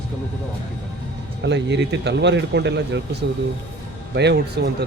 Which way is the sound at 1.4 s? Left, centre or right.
Right.